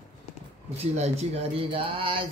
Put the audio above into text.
खुशी इलायची खा रही है गाइस।